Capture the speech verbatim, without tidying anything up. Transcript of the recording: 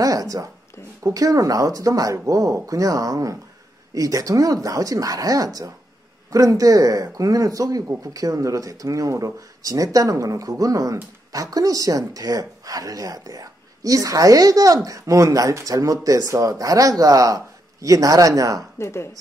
말아야죠. 네. 국회의원으로 나오지도 말고 그냥 이 대통령으로 나오지 말아야죠. 그런데 국민을 속이고 국회의원으로 대통령으로 지냈다는 거는 그거는 박근혜 씨한테 화를 내야 돼요. 이 사회가 뭐 날, 잘못돼서 나라가 이게 나라냐. 네네.